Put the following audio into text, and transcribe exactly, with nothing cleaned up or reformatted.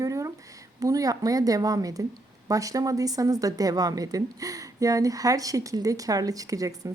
Görüyorum. Bunu yapmaya devam edin. Başlamadıysanız da devam edin. Yani her şekilde karlı çıkacaksınız.